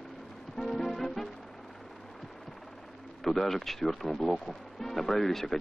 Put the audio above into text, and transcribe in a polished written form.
Туда же, к четвертому блоку, направились.